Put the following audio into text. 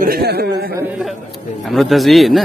हाम्रो दाजु होइन।